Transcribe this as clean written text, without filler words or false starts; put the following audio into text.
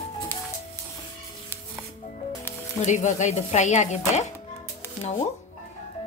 ನೋಡಿ, ಇವಾಗ ಇದು ಫ್ರೈ ಆಗಿದೆ. ನಾವು